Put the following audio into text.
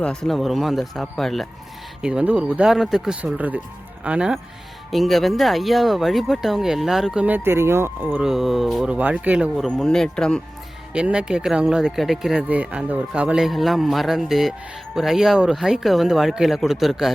வாசனை வருமா அந்த சாப்பாடில். இது வந்து ஒரு உதாரணத்துக்கு சொல்கிறது. ஆனால் இங்கே வந்து ஐயாவை வழிபட்டவங்க எல்லாருக்குமே தெரியும், ஒரு ஒரு வாழ்க்கையில் ஒரு முன்னேற்றம், என்ன கேட்குறாங்களோ அது கிடைக்கிறது. அந்த ஒரு கவலைகள்லாம் மறந்து ஒரு ஐயா ஒரு ஹைக்கை வந்து வாழ்க்கையில் கொடுத்துருக்காரு.